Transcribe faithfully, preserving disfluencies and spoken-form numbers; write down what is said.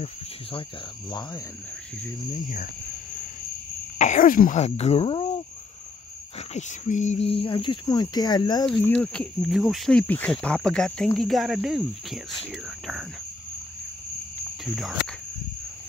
She's like a lion. She's even in here. There's my girl. Hi, sweetie. I just want to say I love you. You go sleep because Papa got things he gotta do. You can't see her. Darn. Too dark.